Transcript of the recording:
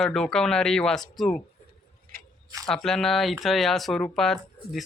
डोकावणारी वास्तू आपल्याला इथं या स्वरूपात दिस.